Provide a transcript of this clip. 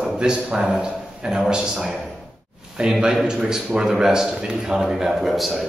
Of this planet and our society. I invite you to explore the rest of the EconoMyMap website.